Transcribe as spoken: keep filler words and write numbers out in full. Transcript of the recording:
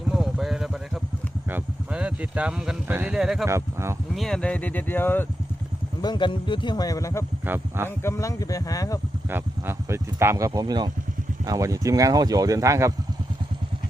โม่ไปแล้วไปนะครับ ครับ มาติดตามกันไปเรื่อยๆนะครับ ครับเอา มีอะไรเด็ดๆเดี๋ยวเบิ่งกันอยู่ที่ห้วยนะครับ ครับเอา กำลังจะไปหาครับ ครับเอาไปติดตามครับผมพี่น้องเอาวันนี้ทีมงานเขาจะออกเดินทางครับ